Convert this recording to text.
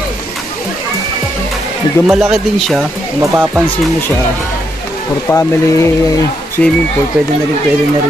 Medyo malaki din siya, kung mapapansin mo siya, for family swimming pool, pwede na rin.